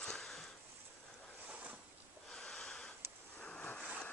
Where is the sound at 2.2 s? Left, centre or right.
Centre.